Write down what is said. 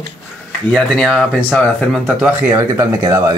Y ya tenía pensado en hacerme un tatuaje y a ver qué tal me quedaba.